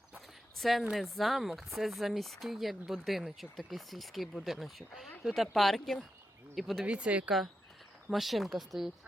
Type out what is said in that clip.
Це не замок, це заміський як будиночок, такий сільський будиночок. Тут паркінг, і подивіться, яка машинка стоїть.